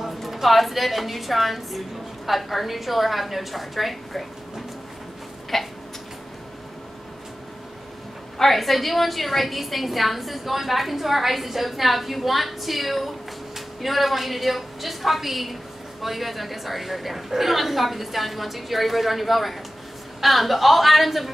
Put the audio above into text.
Positive, and neutrons are neutral or have no charge, right? Great. Okay. All right, so I do want you to write these things down. This is going back into our isotopes. Now, if you want to, you know what I want you to do? Just copy, well, you guys, I guess, already wrote it down. You don't have to copy this down if you want to, because you already wrote it on your bell ringer. But all atoms of